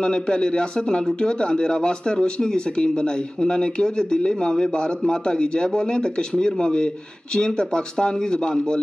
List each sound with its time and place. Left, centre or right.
0.0 s a man's voice: left